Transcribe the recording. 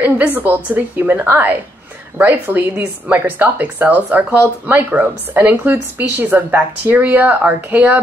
Invisible to the human eye. Rightfully, these microscopic cells are called microbes and include species of bacteria, archaea,